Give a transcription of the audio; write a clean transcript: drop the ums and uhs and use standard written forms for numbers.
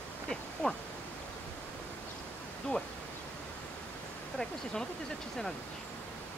Via, 1, 2, 3, questi sono tutti esercizi analitici.